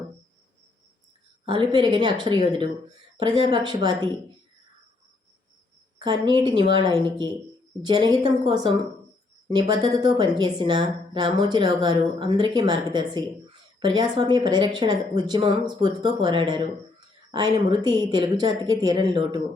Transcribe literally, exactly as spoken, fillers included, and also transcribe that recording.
అలుపెరగని అక్షరయోధుడు, ప్రజాపక్షపాతి, కన్నీటి నివాళాయనికి. జనహితం కోసం నిబద్ధతతో పనిచేసిన రామోజీరావు గారు అందరికీ మార్గదర్శి. ప్రజాస్వామ్య పరిరక్షణ ఉద్యమం స్ఫూర్తితో పోరాడారు. ఆయన మృతి తెలుగు జాతికి తీరని లోటు.